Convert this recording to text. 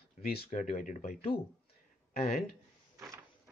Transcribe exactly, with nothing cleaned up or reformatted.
V square divided by two. And